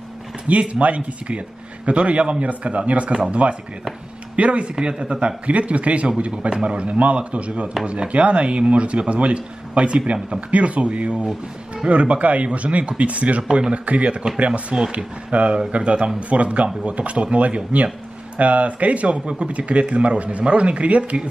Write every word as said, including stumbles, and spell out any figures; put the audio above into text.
Есть маленький секрет, который я вам не рассказал. Не рассказал. Два секрета. Первый секрет — это так. Креветки вы, скорее всего, будете покупать замороженные. Мало кто живет возле океана и может себе позволить пойти прямо там к пирсу и у рыбака и его жены купить свежепойманных креветок вот прямо с лодки, когда там Форест Гамп его только что вот наловил. Нет. Скорее всего, вы купите креветки замороженные. Замороженные креветки.